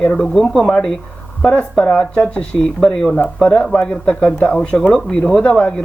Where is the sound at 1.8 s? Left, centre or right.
Centre.